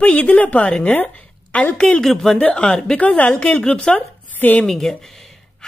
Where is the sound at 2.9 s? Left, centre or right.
Left.